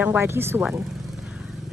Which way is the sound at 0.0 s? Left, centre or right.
Centre.